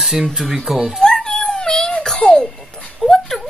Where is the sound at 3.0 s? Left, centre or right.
Centre.